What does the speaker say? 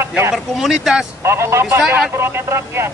Yang berkomunitas di saat.